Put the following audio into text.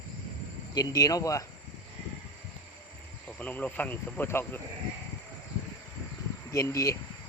เย็นดีเนาะพ่อ พ่อพนมเราฟังสมโพธิทอกอยู่ เย็นดี